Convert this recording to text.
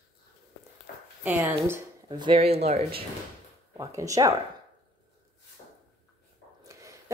And a very large walk-in shower.